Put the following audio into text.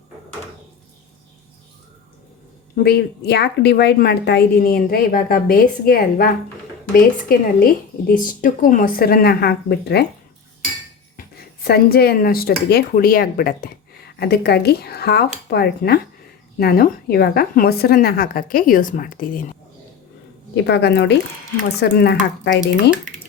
ಯಾಕೆ ಡಿವೈಡ್ ಮಾಡ್ತಾ ಇದ್ದೀನಿ ಅಂದರೆ, ಇವಾಗ ಬೇಸಿಗೆ ಅಲ್ವಾ, ಬೇಸಿಗೆನಲ್ಲಿ ಇದಿಷ್ಟಕ್ಕೂ ಮೊಸರನ್ನು ಹಾಕಿಬಿಟ್ರೆ ಸಂಜೆ ಅನ್ನೋಷ್ಟೊತ್ತಿಗೆ ಹುಳಿ ಆಗಿಬಿಡತ್ತೆ. ಅದಕ್ಕಾಗಿ ಹಾಫ್ ಪಾರ್ಟ್ನ ನಾನು ಇವಾಗ ಮೊಸರನ್ನು ಹಾಕೋಕ್ಕೆ ಯೂಸ್ ಮಾಡ್ತಿದ್ದೀನಿ. ಇವಾಗ ನೋಡಿ, ಮೊಸರನ್ನ ಹಾಕ್ತಾಯಿದ್ದೀನಿ.